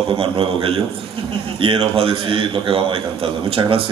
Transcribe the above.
Más nuevo que yo, y él os va a decir lo que vamos a ir cantando. Muchas gracias.